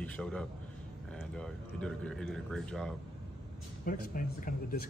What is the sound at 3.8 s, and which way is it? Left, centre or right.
Speech, left.